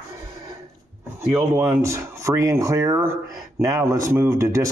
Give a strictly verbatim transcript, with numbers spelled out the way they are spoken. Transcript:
The old one's free and clear. Now let's move to disc.